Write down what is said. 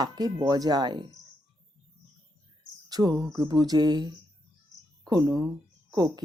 তাকে বজায়। চোখ বুজে কোনো কোকিল।